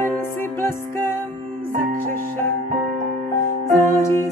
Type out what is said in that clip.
Si bleskem zakřeše, září.